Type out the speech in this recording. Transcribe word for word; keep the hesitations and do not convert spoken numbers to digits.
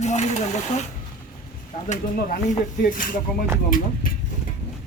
মাল নিতে চান দর্শক, তাদের জন্য রানিং রেট থেকে কিছুটা কমাই দিব আমরা।